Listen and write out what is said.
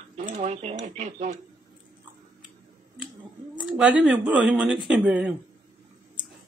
Ní mo ń ṣe ní tí sùn. Gbadé mi gbúrò yín, mo ní kí n béèrè.